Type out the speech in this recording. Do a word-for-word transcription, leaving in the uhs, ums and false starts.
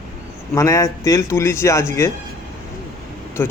মানে তেল তুলেছি আজকে। তো।